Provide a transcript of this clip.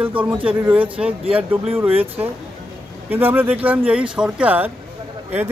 কর্মচারী রয়েছে, ডিআরডব্লিউ রয়েছে, কিন্তু আমরা দেখলাম যে এই সরকার।